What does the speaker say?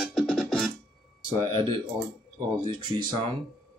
So I added all the three sound.